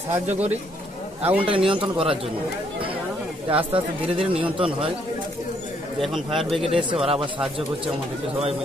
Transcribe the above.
সাহায্য করি আগুনটাকে নিয়ন্ত্রণ করার জন্য, যে আস্তে আস্তে ধীরে ধীরে নিয়ন্ত্রণ হয়। যে এখন ফায়ার ব্রিগেড এসে ওরা আবার সাহায্য করছে আমাদেরকে সবাই।